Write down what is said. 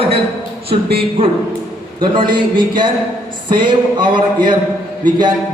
Health should be good. Then only we can save our earth. We can.